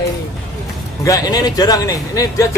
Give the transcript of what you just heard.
Enggak, ini jarang ini. Ini dia.